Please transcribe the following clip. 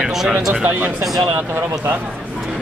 Tomu neviem dostať, idem sem ďalej na toho robota.